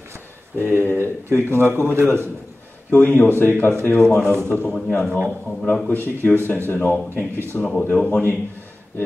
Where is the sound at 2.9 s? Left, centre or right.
Left.